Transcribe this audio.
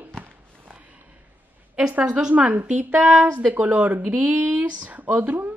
Estas dos mantitas de color gris, Odrun.